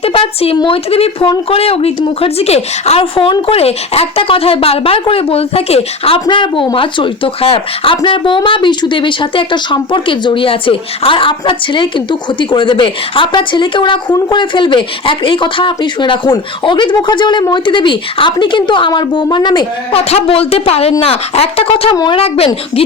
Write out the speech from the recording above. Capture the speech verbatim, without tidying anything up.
দেখতে পাচ্ছি মৈত্রী দেবী ফোন করে অগ্নিত মুখার্জিকে, আর ফোন করে একটা কথায় বারবার করে বলতে থাকে, আপনার বৌমা চরিত্র খারাপ, আপনার বৌমা বিষ্ণুদেবের সাথে একটা সম্পর্কে জড়িয়ে আছে, আর আপনার ছেলের কিন্তু ক্ষতি করে দেবে, আপনার ছেলেকে ওরা খুন করে ফেলবে। এক এই কথা আপনি শুনে রাখুন। অগ্নিত মুখার্জি বলে, মৈত্রী দেবী আপনি কিন্তু আমার বৌমার নামে কথা বলতে পারেন না, একটা কথা মনে রাখবেন।